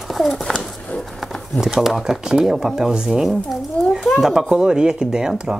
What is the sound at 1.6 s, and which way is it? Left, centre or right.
Speech, centre.